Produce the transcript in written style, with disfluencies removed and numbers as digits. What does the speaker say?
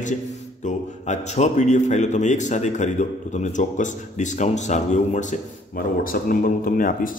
છે. તો આ 6 પીડીએફ ફાઇલો તમે એકસાથે ખરીદો તો તમને ચોક્કસ ડિસ્કાઉન્ટ સારું એવું મળશે. મારો વોટ્સઅપ નંબર હું તમને આપીશ.